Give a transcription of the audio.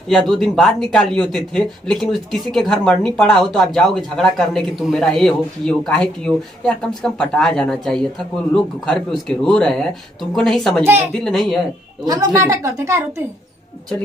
या 2 दिन बाद निकाल लिए होते थे, लेकिन उस किसी के घर मरनी पड़ा हो तो आप जाओगे झगड़ा करने की तुम मेरा ये हो कि ये हो काहे की हो यार, कम से कम पटा जाना चाहिए था। कोई लोग घर पे उसके रो रहे हैं, तुमको नहीं समझ में, दिल नहीं है। हम लोग नाटक करते, क्या रोते हैं। चलिए।